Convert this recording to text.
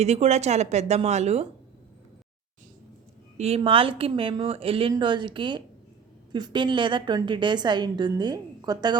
ఇది కూడా చాలా పెద్ద మాలు. ఈ మాల్కి మేము వెళ్ళిన రోజుకి 15 లేదా 20 డేస్ అయి ఉంటుంది. కొత్తగా.